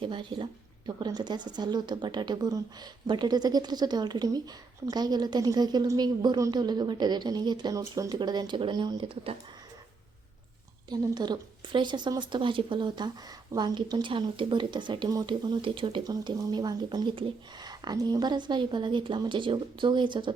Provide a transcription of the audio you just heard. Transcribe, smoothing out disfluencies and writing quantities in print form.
भाजीला. तोपर्यंत त्याचं चाललं होतं बटाटे भरून. बटाटे तर घेतलेच होते ऑलरेडी मी, पण काय केलं त्यांनी, काय केलं, मी भरून ठेवलेले बटाटे त्यांनी घेतले आणि उचलून तिकडं त्यांच्याकडे नेऊन देत होता. त्यानंतर फ्रेश असा मस्त भाजीपाला होता. वांगी पण छान होते भरितासाठी, मोठे पण होते, छोटे पण होते. मग मी वांगी पण घेतले आणि बराच भाजीपाला घेतला, म्हणजे जो जो घ्यायचा होता.